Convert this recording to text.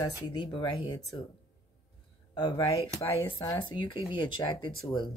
I see Libra right here too. All right, fire sign. So you could be attracted to a